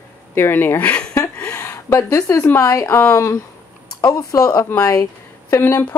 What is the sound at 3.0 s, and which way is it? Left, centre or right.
Speech, left.